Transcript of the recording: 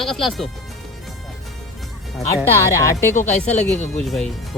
कसला असतो? आटा. अरे, आटे को कैसा लगेगा कुछ भाई?